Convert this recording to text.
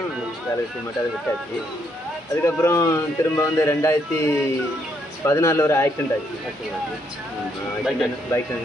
வேலை விஷயம் மட்டும் அதை விட்டாச்சு. அதுக்கப்புறம் திரும்ப வந்து 2014 ஒரு ஆக்சிடென்ட் ஆச்சு. பைக்.